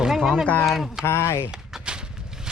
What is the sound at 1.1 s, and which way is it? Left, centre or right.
Speech, left.